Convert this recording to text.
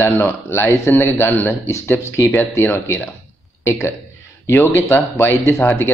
දන්නවා ලයිසන් එක ගන්න ස්ටෙප්ස් කීපයක් තියෙනවා කියලා. 1. යෝග්‍යතා වෛද්‍ය සහතික.